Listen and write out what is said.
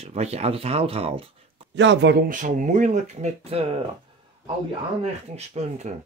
Wat je uit het hout haalt. Ja, waarom zo moeilijk met al die aanhechtingspunten?